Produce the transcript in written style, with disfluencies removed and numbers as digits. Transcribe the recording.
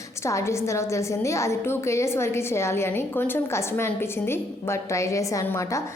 Start చేసిన తర్వాత తెలిసింది అది 2 kgs వరకు చేయాలి అని. కొంచెం కష్టమే అనిపించింది, బట్ ట్రై చేశాను అనమాట.